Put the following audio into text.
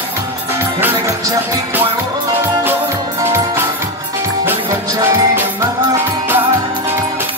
来看见你怪我，来看见你的门。